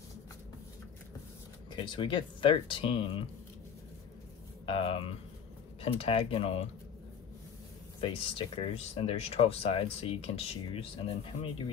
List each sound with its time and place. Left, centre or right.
1.7 s speech: centre
4.6 s a sound: left
5.8 s speech: left
8.0 s speech: left